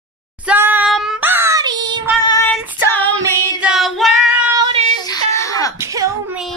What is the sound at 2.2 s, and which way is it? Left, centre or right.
Child singing, centre.